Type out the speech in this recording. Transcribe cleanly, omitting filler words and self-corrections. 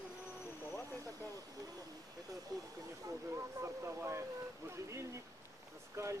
Желтоватая такая вот форма. Это тоже, конечно, уже сортовая. Можжевельник скальный.